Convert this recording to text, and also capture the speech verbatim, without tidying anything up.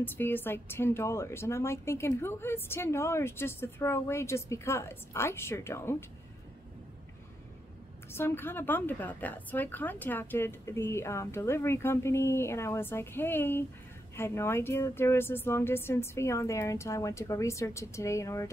Fee is like ten dollars, and I'm like thinking, who has ten dollars just to throw away just because? I sure don't. So I'm kind of bummed about that. So I contacted the um, delivery company and I was like, hey, had no idea that there was this long distance fee on there until I went to go research it today in order to